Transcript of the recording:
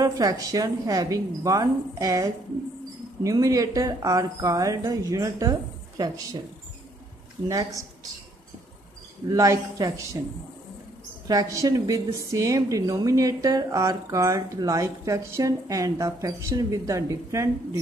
Fraction having 1 as numerator are called unit fraction. Next, like fraction. Fraction with the same denominator are called like fraction and the fraction with the different